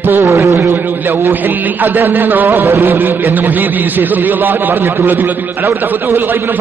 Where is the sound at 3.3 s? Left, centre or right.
Right.